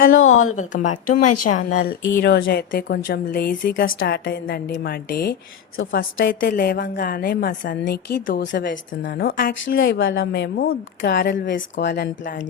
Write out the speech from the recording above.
Hello all, welcome back to my channel. ఈరోజు అయితే కొంచెం లేజీగా స్టార్ట్ అయిందండి మా day. So first అయితే లేవంగానే మా సన్నీకి దోశ వేస్తున్నాను. యాక్చువల్గా ఇవాళ మేము గారెలు వేసుకోవాలని ప్లాన్.